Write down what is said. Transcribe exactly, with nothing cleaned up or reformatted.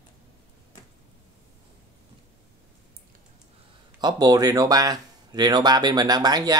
Oppo Reno ba, Reno ba bên mình đang bán giá.